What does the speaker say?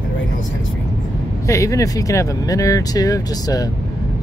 And right now it's hands free. Yeah, even if you can have a minute or two of just a